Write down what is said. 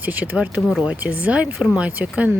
2024 році. За інформацією, яка